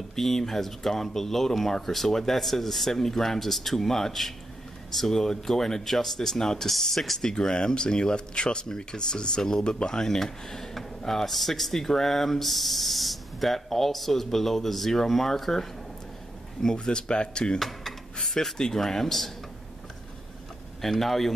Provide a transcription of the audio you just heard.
Beam has gone below the marker. So what that says is 70 grams is too much. So we'll go and adjust this now to 60 grams, and you'll have to trust me because it's a little bit behind there. 60 grams, that also is below the zero marker. Move this back to 50 grams. And now you'll